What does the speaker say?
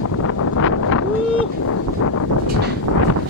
Woo!